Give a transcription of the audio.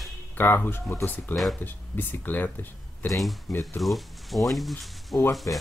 Carros, motocicletas, bicicletas, trem, metrô, ônibus ou a pé.